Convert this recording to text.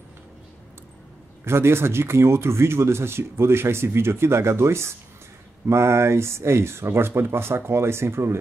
Já dei essa dica em outro vídeo, vou deixar esse vídeo aqui da H2. Mas é isso, agora você pode passar a cola aí sem problema.